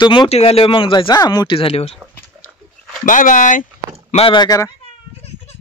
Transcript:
तू मोठी झाल्यावर मग जायचं. हा, मोठी झाल्यावर. Bye bye, bye bye करा.